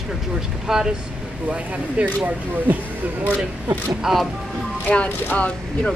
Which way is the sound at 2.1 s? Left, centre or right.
Right.